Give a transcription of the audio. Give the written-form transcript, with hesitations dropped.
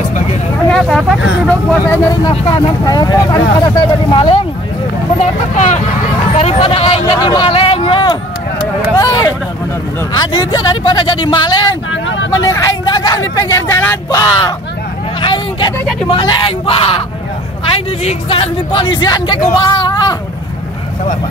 Nggak apa-apa, hidup buat saya nyari nafkah anak saya kok, daripada saya jadi maling. Benar, Pak? Daripada aing jadi maling ya. Hei, Aditya daripada jadi maling, mending aing dagang di pinggir jalan, Pak. Aing kita jadi maling, Pak. Aing disiksa di polisian kayak kumaha. Sabar, Pak.